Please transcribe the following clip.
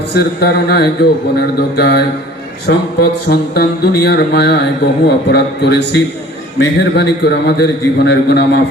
তাড়নায়, যৌবনের দোকায়, সম্পদ সন্তান দুনিয়ার মায়ায় বহু অপরাধ করেছি। মেহেরবানি করে আমাদের জীবনের গুনাহ মাফ।